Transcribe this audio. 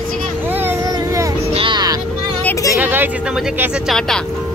देखा गाइस इसने मुझे कैसे चाटा।